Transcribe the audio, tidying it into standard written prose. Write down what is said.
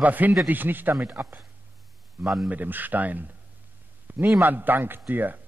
Aber finde dich nicht damit ab, Mann mit dem Stein. Niemand dankt dir.